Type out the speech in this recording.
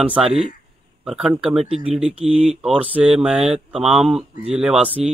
अंसारी, प्रखंड कमेटी गिरिडीह की ओर से मैं तमाम जिलेवासी